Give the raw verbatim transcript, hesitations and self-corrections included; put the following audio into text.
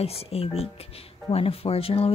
A week. One of four journal.